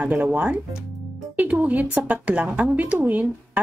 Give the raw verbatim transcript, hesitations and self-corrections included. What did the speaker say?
Ginagalawan, iguhit sa patlang ang bituin.